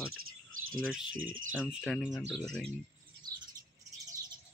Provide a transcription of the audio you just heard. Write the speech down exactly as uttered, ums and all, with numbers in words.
Let's see. I'm standing under the raining.